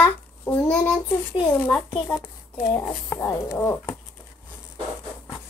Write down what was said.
오늘은 츄피 음악회가 되었어요.